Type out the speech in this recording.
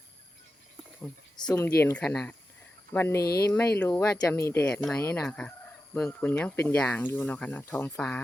ซุ่มเย็นขนาด วันนี้ไม่รู้ว่าจะมีแดดไหมนะคะเบิ่งผุนยังเป็นอย่างอยู่เนาะค่ะเนาะท้องฟ้า